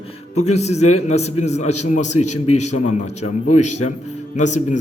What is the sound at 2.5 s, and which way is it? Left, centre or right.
Speech, left.